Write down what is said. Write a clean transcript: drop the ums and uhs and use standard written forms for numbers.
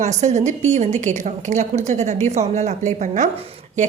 அசல் வந்து பி வந்து கேட்டிருக்காங்க, ஓகேங்களா? கொடுத்துருக்கிறது அப்படியே ஃபார்முலாவில் அப்ளை பண்ணால்.